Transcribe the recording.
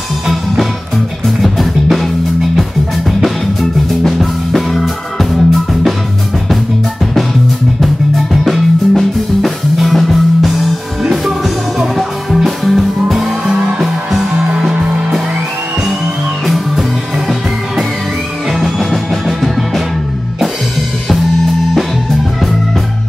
Les choristes n'entendent pas.